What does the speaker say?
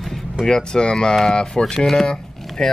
We got some Fortuna.